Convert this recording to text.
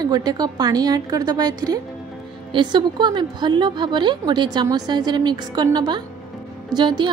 ଗୋଟେ କପ୍ ପାଣି ଆଡ଼୍ କରିଦେବା ଏଥିରେ। ଏସବୁକୁ ଆମେ ଭଲ ଭାବରେ ଗୋଟିଏ ଚାମଚ ସାହାଯ୍ୟରେ ମିକ୍ସ କରିନେବା। ଯଦି।